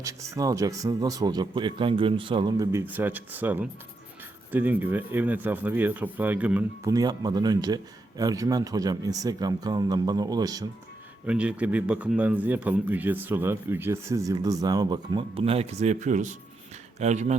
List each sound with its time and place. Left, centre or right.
0.0 s a man's voice: centre
11.3 s a man's voice: centre; by 17.3 s right